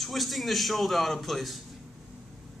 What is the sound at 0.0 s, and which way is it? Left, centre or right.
A man's voice, centre.